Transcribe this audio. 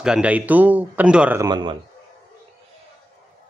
Ganda itu kendor teman-teman.